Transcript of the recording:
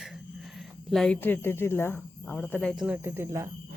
Light ഇട്ടിട്ടില്ല, അവിടുത്തെ ലൈറ്റൊന്നും ഇട്ടിട്ടില്ല.